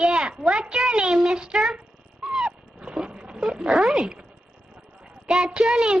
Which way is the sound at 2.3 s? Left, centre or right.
Centre.